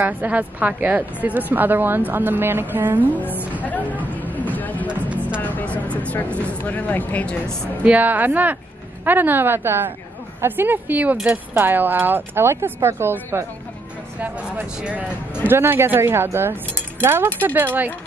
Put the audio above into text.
It has pockets. These are some other ones on the mannequins. I don't know if you can judge what's in style based on what's in store because this is literally like pages. Yeah, I don't know about that. I've seen a few of this style out. I like the sparkles, but that was what she had. Jenna, I guess, already had this. That looks a bit like